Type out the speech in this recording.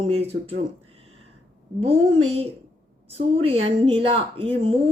பூமியை சுற்றும். பூமி, சூரியன், நிலா.